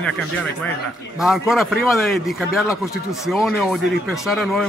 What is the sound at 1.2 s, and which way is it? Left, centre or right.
Speech, centre.